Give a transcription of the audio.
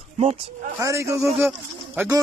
Monte. Allez, go, go, go. À gauche.